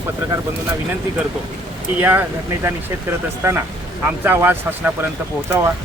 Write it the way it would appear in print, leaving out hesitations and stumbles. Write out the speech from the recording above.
पत्रकार बंधूंना विनंती करतो की या घटनेचा निषेध करत असताना आमचा आवाज शासनापर्यंत पोहोचावा.